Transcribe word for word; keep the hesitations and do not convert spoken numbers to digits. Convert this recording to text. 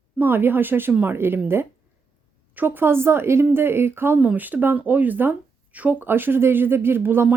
Mavi haşhaşım var elimde. Çok fazla elimde kalmamıştı. Ben o yüzden çok aşırı derecede bir bulama